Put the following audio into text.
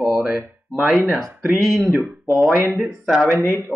Minus 3 into 0.78.